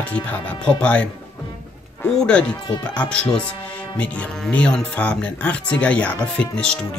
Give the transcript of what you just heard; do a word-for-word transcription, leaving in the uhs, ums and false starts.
Liebhaber Popeye oder die Gruppe Abschluss mit ihrem neonfarbenen achtziger Jahre Fitnessstudio.